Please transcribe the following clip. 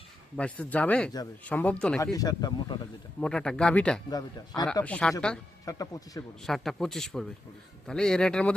22 যাবে? যাবে। সম্ভব তো নাকি? হাড্ডি সারটা মোটাটা যেটা। মোটাটা গাভিটা। গাভিটা। আর ষাটটা? ষাটটা 25-এ পড়বে। ষাটটা 25 পড়বে। তাহলে এই রেটের মধ্যে।